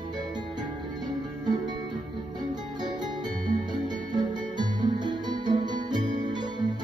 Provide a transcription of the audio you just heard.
(no speech)